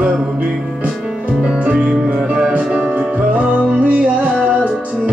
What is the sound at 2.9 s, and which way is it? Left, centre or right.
Music, right.